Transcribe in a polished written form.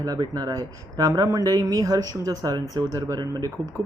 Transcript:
भेटणार आहे. रामराम मंडळी, मी हर्ष तुमच्या साऱ्यांचे उदरभरणमध्ये खूप खूप.